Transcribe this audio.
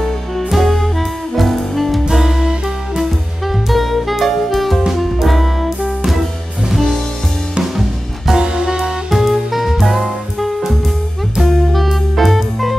(no speech)